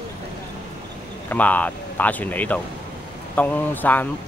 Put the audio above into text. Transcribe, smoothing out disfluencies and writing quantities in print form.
咁啊，打算嚟呢度東山。